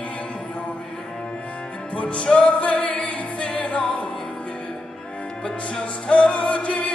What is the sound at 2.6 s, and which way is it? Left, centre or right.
Music, left.